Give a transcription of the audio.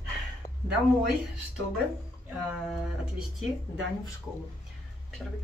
Домой, чтобы отвезти Даню в школу. Первый.